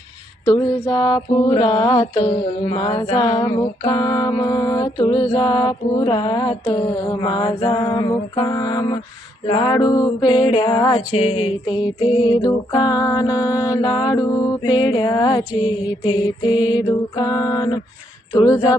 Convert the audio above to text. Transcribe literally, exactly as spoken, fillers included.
तुळजापुरात माझा मुक्काम, तुळजापुरात माझा मुक्काम. लाडू पेढ्याचे तेथे दुकान, लाडू पेढ्याचे तेथे दुकान. तुळजा.